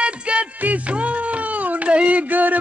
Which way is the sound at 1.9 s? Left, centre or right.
Right.